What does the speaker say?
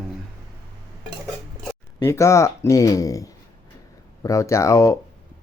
นี่ก็นี่ เราจะเอา